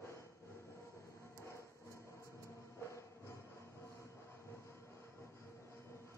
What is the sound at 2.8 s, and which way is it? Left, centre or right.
Music, left.